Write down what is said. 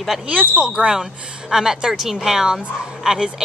But he is full grown at 13 pounds at his